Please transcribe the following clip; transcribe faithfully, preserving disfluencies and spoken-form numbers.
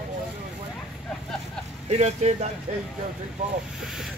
He done said not to tell you go too far.